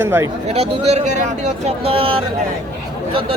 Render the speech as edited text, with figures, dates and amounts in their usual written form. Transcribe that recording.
ভাই? এটা দুধের গ্যারান্টি হচ্ছে আপনার 14।